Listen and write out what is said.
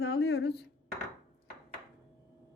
Alıyoruz.